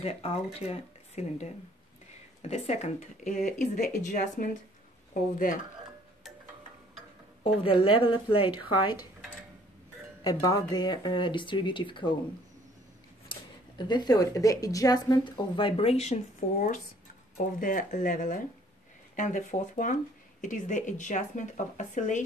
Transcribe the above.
The outer cylinder. The second is the adjustment of the leveler plate height above the distributive cone. The third, the adjustment of vibration force of the leveler. And the fourth one, it is the adjustment of oscillation.